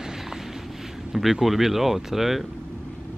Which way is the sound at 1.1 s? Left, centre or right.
Centre.